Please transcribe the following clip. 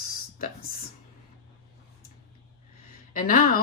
Dense. And now